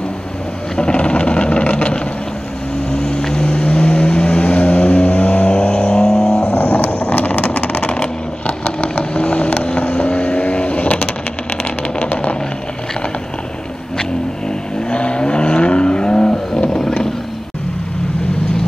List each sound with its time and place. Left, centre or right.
0.7 s vehicle: left
3.0 s vehicle: centre
3.4 s vehicle: left
6.6 s vehicle: left
14.9 s vehicle: left